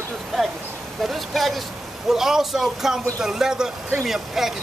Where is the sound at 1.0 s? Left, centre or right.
Centre.